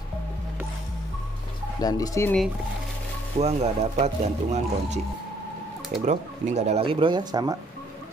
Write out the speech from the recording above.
Dan di sini gua nggak dapat gantungan kunci. Oke bro, ini nggak ada lagi bro ya, sama.